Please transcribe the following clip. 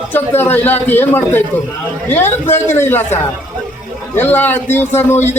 ಗುಪ್ತಚರ ಇಲಾಖೆ ಏನು ಮಾಡ್ತಾ ಇತ್ತು? ಏನು ಪ್ರಯೋಜನ ಇಲ್ಲ ಸರ್. ಎಲ್ಲ ದಿವಸನೂ ಇದೆ.